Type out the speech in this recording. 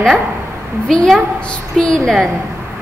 Wir spielen.